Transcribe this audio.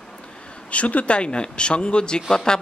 শুধু তাই নয়, সংঘ যে কথা